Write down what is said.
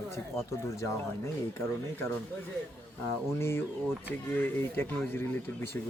ঠিক অত দূর যাওয়া হয় নাই এই কারণেই, কারণ উনি হচ্ছে গিয়ে এই টেকনোলজি রিলেটেড বিষয়গুলো।